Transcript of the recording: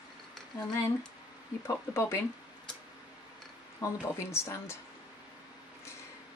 And then you pop the bobbin on the bobbin stand.